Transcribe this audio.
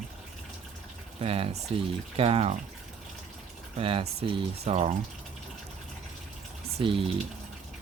849 842 4